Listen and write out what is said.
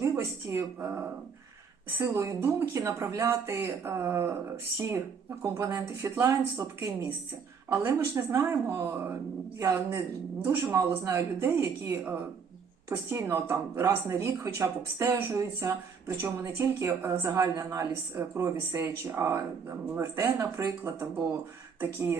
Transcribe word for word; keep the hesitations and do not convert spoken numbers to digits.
Можливості силою думки направляти всі компоненти Фітлайн в слабке місце. Але ми ж не знаємо, я не дуже мало знаю людей, які постійно там раз на рік хоча б обстежуються, причому не тільки загальний аналіз крові, сечі, а М Р Т, наприклад, або такі.